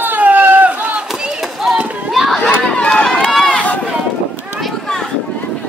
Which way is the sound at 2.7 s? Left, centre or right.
Left.